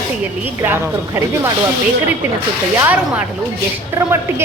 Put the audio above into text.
ಗ್ರಾಹಕರು ಖರೀದಿ ಮಾಡುವ ಬೇಕರಿ ತಿನಿಸು ತಯಾರು ಮಾಡಲು ಎಷ್ಟರ ಮಟ್ಟಿಗೆ.